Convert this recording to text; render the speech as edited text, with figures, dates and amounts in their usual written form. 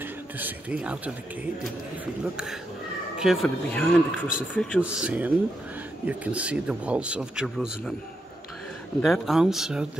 The city, out of the gate, and if you look carefully behind the crucifixion scene, you can see the walls of Jerusalem. And that answered.